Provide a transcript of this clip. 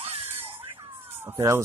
Okay, that was.